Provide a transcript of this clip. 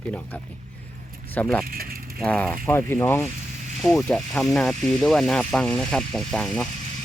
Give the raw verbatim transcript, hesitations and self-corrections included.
พี่น้องครับนี่ สำหรับ อ่าพ่อพี่น้องผู้จะทำนาปีหรือว่านาปังนะครับต่างๆเนาะ